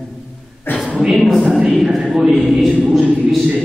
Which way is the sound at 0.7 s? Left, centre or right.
Left.